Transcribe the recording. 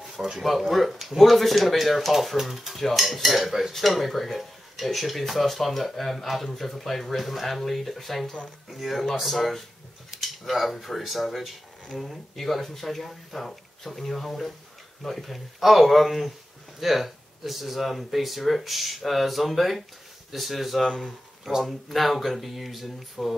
Fudgy. Well, all of us are going to be there apart from Gianni. So Yeah, basically. It's still going to be pretty good. It should be the first time that Adam's ever played rhythm and lead at the same time. Yeah, like a so that'll be pretty savage. Mm-hmm. You got anything to say, Jeremy, about something you're holding? Not your penis. Oh, yeah. This is BC Rich Zombie. This is what I'm now going to be using for.